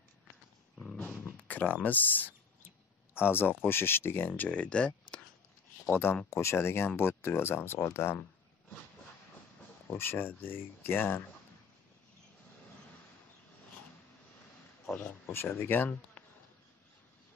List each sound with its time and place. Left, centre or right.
1.5 s speech: left
4.4 s speech: left
5.9 s speech: left
9.9 s speech: left
15.2 s speech: left
16.2 s bee: left